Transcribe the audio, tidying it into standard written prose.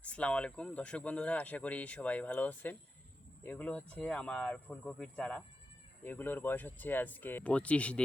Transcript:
আসসালামু আলাইকুম দর্শক বন্ধুরা, আশা করি সবাই ভালো আছেন। এগুলো হচ্ছে আমার ফুলকপির চারা। এগুলোর বয়স হচ্ছে আজকে 25 দিন।